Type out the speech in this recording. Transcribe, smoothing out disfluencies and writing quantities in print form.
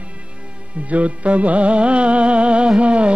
जो तबाह।